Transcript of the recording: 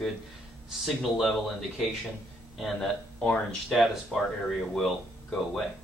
Good signal level indication, and that orange status bar area will go away.